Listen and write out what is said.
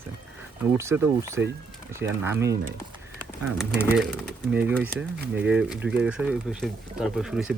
উঠছে তো উঠছেই, সে আর নামেই নাই। হ্যাঁ, মেঘে মেঘে হয়েছে, মেঘে ঢুকে গেছে, সে তারপর শুরু হয়েছে।